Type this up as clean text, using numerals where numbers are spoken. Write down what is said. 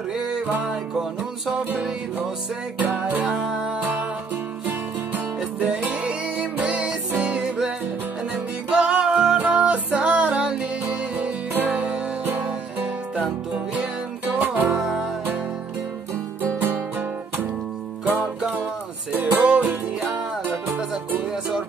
Arriba y con un soplido se caerá. Este invisible enemigo nos hará libres. Tanto viento hay. Con se oía la fruta sacudía.